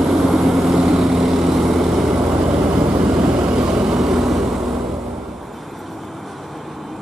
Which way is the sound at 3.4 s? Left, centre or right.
Right.